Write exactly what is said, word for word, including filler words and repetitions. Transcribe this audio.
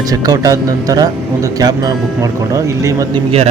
Checkout ಆದ ನಂತರ ಒಂದು ಕ್ಯಾಬ್ನ ಬುಕ್ ಮಾಡಿಕೊಂಡು ಇಲ್ಲಿ ಮತ್ತು ನಿಮಗೆ.